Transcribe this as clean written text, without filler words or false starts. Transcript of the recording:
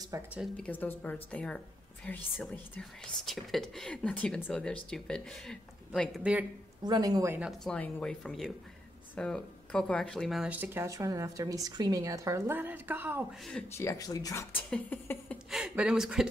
Expected, because those birds, they are very silly, they're very stupid. Not even silly, they're stupid. Like, they're running away, not flying away from you. So Coco actually managed to catch one, and after me screaming at her, "Let it go," she actually dropped it. But it was quite